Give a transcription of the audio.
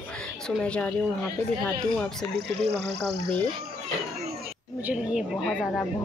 सो मैं जा रही हूँ वहाँ पे, दिखाती हूँ आप सभी को भी वहाँ का वे। मुझे ये बहुत ज़्यादा।